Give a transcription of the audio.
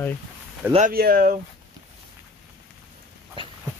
I love you.